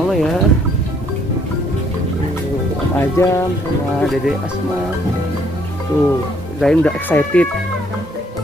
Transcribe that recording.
Allah ya. Tuh, Om Ajam sama Dede Asma. Tuh, Zain udah excited.